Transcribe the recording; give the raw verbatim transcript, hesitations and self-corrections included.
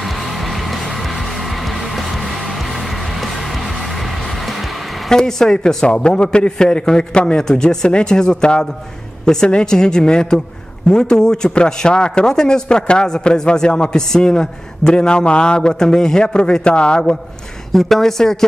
É isso aí, pessoal. Bomba periférica, um equipamento de excelente resultado, excelente rendimento, muito útil para a chácara ou até mesmo para casa, para esvaziar uma piscina, drenar uma água, também reaproveitar a água. Então esse aqui